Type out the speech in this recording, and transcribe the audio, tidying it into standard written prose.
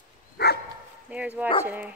There's watching her.